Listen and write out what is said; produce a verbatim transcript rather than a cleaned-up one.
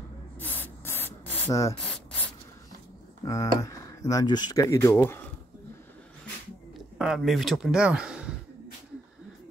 There. Uh, and then just get your door and move it up and down.